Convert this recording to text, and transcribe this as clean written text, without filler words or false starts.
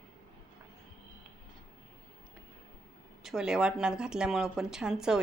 छोले वाटणात घातल्यामुळं पण छान चव.